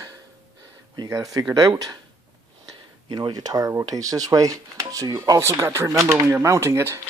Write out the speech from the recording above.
When you got it figured out, you know your tire rotates this way. So you also got to remember when you're mounting it.